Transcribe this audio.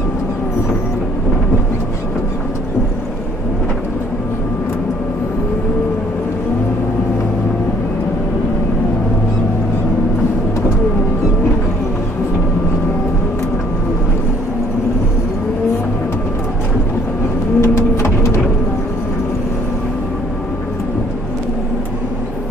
(no speech)